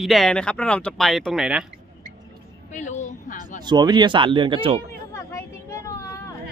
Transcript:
สีแดงนะครับแล้วเราจะไปตรงไหนนะ ไม่รู้หาก่อน สวนวิทยาศาสตร์เรือนกระจก มีภาษาไทยจริงด้วยเนาะ